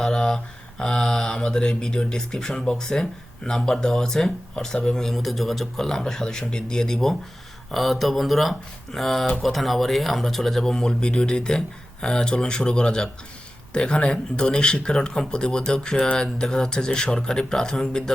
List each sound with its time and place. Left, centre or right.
0.0 s speech: centre